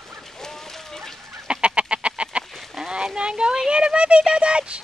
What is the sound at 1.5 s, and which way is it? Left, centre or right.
Chicken, right.